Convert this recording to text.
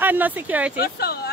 And no security.